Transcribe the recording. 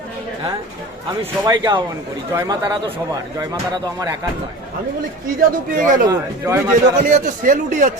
হ্যাঁ, আমি সবাইকে আহ্বান করি, জয় মা তারা তো সবার, জয় মা তারা তো আমার একার নয়। আমি বলি কি জাদু পেয়ে গেল, তুমি যে দোকানে যাচ্ছ সেল উঠে যাচ্ছে।